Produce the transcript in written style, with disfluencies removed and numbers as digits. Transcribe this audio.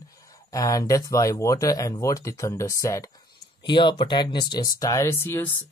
and Death by Water and What the Thunder Said. Here, protagonist is Tiresias.